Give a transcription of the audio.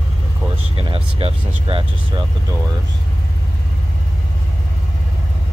Of course, you're going to have scuffs and scratches throughout the doors.